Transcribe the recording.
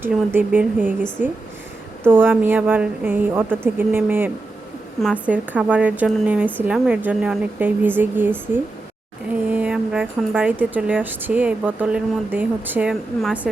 মধ্যে বের হয়ে গেছি। তো আমি আবার এই অটো থেকে নেমে মাছের খাবারের জন্য নেমেছিলাম, এর জন্য অনেকটাই ভিজে গিয়েছি। আমরা এখন বাড়িতে চলে আসছি। এই বোতলের মধ্যে হচ্ছে মাছের।